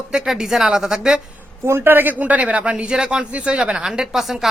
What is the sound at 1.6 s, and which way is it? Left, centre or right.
A man's voice, right.